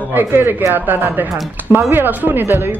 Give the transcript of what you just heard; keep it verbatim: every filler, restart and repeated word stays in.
Ei kerkeä tänään tehdä. Mä vielä suunnittelin.